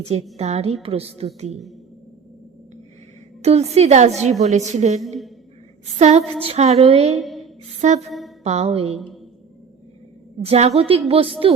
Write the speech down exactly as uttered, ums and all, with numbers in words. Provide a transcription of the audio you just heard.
যে তারই প্রস্তুতি। তুলসীদাসজি বলেছিলেন, সব ছাড়োয়ে সব পাওয়ে। জাগতিক বস্তু।